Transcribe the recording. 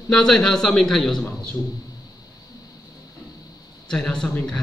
那在它上面看有什么好处？在它上面看。